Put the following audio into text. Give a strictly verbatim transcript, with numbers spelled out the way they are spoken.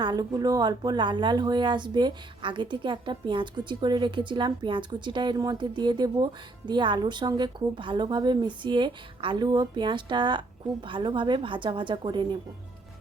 আলুগুলো অল্প লাল লাল হয়ে আসবে, আগে থেকে একটা পেঁয়াজ কুচি করে রেখেছিলাম, পেঁয়াজ কুচিটা এর মধ্যে দিয়ে দেব। দিয়ে আলুর সঙ্গে খুব ভালোভাবে মিশিয়ে আলু ও পেঁয়াজটা খুব ভালোভাবে ভাজা ভাজা করে নেব।